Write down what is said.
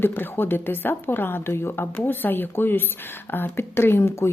Приходити за порадою або за якоюсь підтримкою.